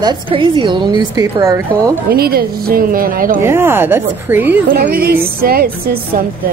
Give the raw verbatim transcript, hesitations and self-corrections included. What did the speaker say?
That's crazy, a little newspaper article. We need to zoom in. I don't. Yeah, that's crazy. Whatever they said, it says something.